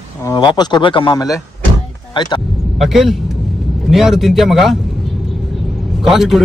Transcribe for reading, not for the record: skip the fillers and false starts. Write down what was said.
ವಾಪಸ್ ಕೊಡ್ಬೇಕಮ್ಮ ಆಮೇಲೆ, ಆಯ್ತಾ? ಅಖಿಲ್, ನೀ ಯಾರು ತಿಂತೀಯ ಮಗ? ಕಾಸ್ಟ್.